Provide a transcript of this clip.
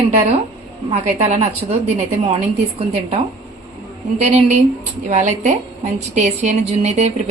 తింటారు, మాకైతే అలా నచ్చదు. దీన్ని అయితే మార్నింగ్ తీసుకుని తింటాం. ఇంతేనండి, ఇవాళ అయితే మంచి టేస్టీ అయిన జున్ను అయితే ప్రిపేర్.